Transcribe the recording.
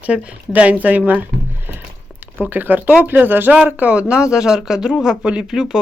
Це день займе. Поки картопля, зажарка, одна зажарка, друга, поліплю.